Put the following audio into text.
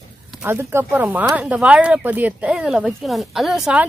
அதுக்கப்புறமா இந்த வாழை பதியத்தை இதில் வைக்கணும். அது.